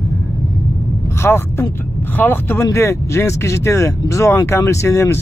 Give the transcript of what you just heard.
Халық түбінде жеңіске жетеді. Біз оған кәміл сенеміз.